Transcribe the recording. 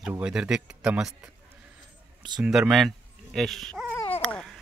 इधर देख कितना मस्त सुंदर मैन यश।